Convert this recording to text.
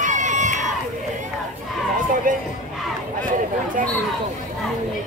In the All-Star game, I should have 3 tackles.